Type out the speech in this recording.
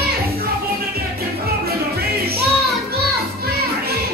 Up on the deck and celebrate the fish. 1, 2, 3.